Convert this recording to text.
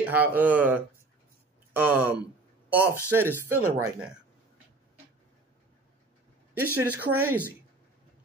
How Offset is feeling right now. This shit is crazy.